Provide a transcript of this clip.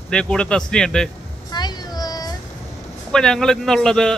ഇതേ കൂടെ തസ്നിയുണ്ട്. അപ്പൊ ഞങ്ങൾ ഇന്നുള്ളത്